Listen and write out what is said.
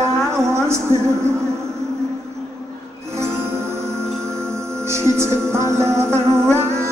I once knew. She took my love and ran.